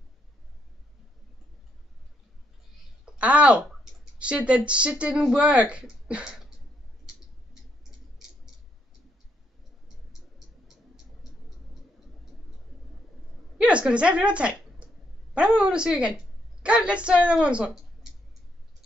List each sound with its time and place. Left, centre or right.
3.2 s speech: centre
13.6 s a sound: centre
15.3 s speech: centre